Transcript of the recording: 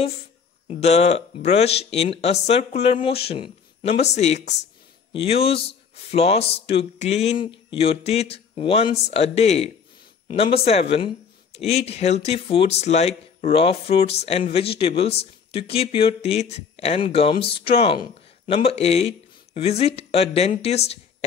The brush in a circular motion. Number 6. Use floss to clean your teeth once a day. Number 7. Eat healthy foods like raw fruits and vegetables to keep your teeth and gums strong. Number 8. Visit a dentist.